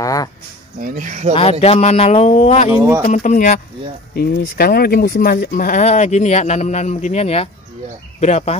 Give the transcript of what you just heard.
Nah, ini ada Manaloa ini teman-teman ya. Iya. Ini sekarang lagi musim gini ya, nanam-nanam ginian ya. Iya. Berapa